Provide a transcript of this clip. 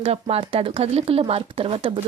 మారతాడు. కదలికల్లో మార్పు తర్వాత బుధ.